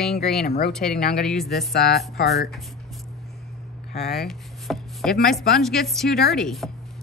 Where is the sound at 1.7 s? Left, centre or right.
Left.